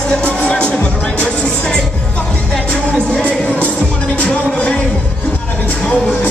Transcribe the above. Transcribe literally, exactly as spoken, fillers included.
That I'm searching for the right words to say. Fuck it, that dude is gay. Just don't wanna be blown away. You gotta be going.